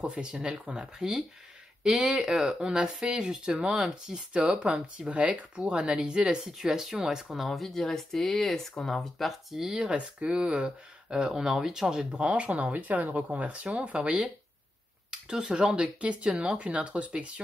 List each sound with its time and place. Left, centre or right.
0.0 s speech: centre
0.9 s speech: centre
7.4 s speech: centre
12.1 s speech: right